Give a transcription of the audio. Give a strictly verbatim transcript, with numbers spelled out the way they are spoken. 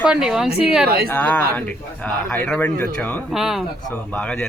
చెప్పండి వంశీ గారు. ఆ, అండి, ఆ, హైదరాబాద్ నుంచి వచ్చాము. ఆ, సో బాగా.